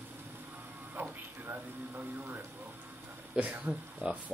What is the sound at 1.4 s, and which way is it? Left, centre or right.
Speech, right.